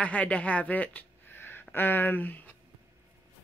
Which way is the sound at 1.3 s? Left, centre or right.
Left.